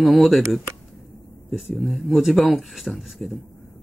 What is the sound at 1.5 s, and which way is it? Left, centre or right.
Speech, centre.